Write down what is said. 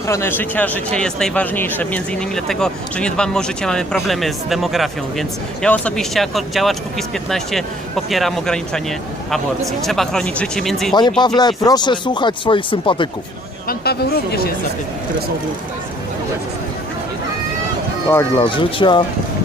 Ochronę życia, życie jest najważniejsze, między innymi dlatego, że nie dbamy o życie, mamy problemy z demografią, więc ja osobiście jako działacz Kukiz 15 popieram ograniczanie aborcji. Trzeba chronić życie między innymi Panie Pawle, dzieci z zespołem- proszę słuchać swoich sympatyków. Pan Paweł również jest za tym. Które są Tak, dla życia.